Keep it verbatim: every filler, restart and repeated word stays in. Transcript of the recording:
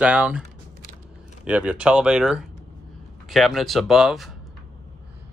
Down. You have your televator, cabinets above.